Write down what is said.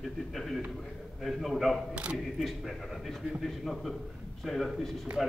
It is definitely, there is no doubt it is better. And this is not to say that this is a bad.